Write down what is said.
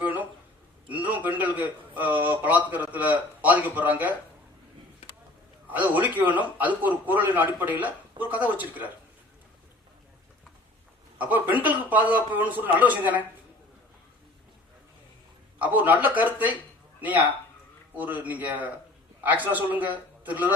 வேணும். இன்றும் பெண்களுக்கு பலாத்காரத்தில் பாதிக்கப்படுறாங்க, அதை ஒழிக்க வேணும். அதுக்கு ஒரு குரலின் அடிப்படையில் ஒரு கதை வச்சிருக்கிறார். அப்போ பெண்களுக்கு பாதுகாப்பு வேணும்னு சொல்லி நல்ல விஷயம் தானே. அப்போ ஒரு நல்ல கருத்தை நீங்க ஆக்ஷனாக சொல்லுங்க, த்ரில்லரா.